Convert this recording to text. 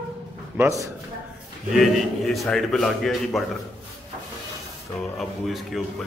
बस ये जी, ये साइड पे लग गया जी बॉर्डर, तो अब वो इसके ऊपर।